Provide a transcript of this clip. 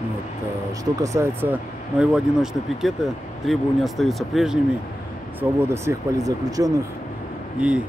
Вот. Что касается моего одиночного пикета, требования остаются прежними. Свобода всех политзаключенных и